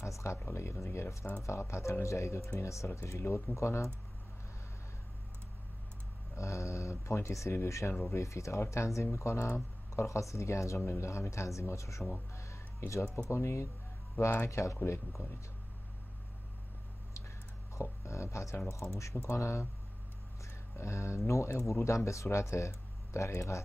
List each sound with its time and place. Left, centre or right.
0.0 s a sound: left
0.5 s speech: left
6.3 s speech: left
12.4 s a sound: left
13.3 s speech: left
17.7 s speech: left